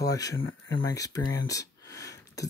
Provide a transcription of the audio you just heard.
Collection, in my experience.